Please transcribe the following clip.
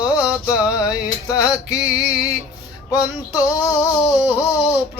দায় থাকি পন্ত।